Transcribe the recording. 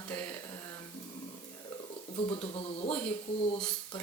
Вибудували логіку.